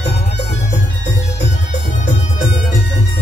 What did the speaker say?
(no speech)